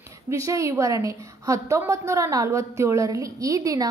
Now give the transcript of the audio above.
ವಿಷಯ ವಿವರಣೆ: 1947ರಲ್ಲಿ ಈ ದಿನ.